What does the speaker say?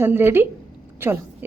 Ready, চলো।